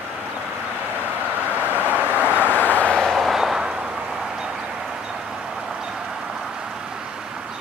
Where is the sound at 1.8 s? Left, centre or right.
Right.